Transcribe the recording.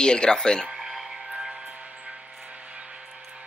Y el grafeno.